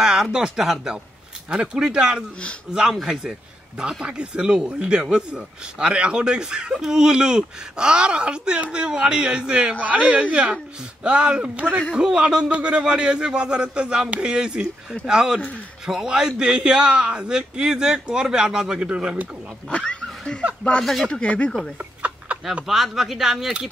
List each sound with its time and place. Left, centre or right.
0.0 s speech: centre
19.7 s dog: centre
20.8 s speech: centre
21.1 s speech: left
22.3 s a sound: right
22.7 s speech: centre